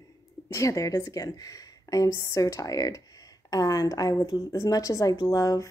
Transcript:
Yeah, there it is again. I am so tired. And I would, as much as I'd love